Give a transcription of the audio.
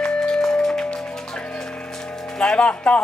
来吧，大。